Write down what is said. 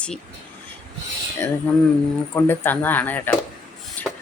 കൊണ്ട് തന്നതാണ് കേട്ടോ.